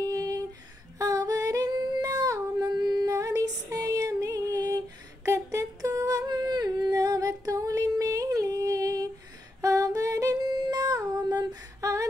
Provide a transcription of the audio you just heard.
அவரின் நாமம் அதிசயமே, கர்த்தத்துவம் அவர் தோளின் மேலே. அவரின் நாமம்.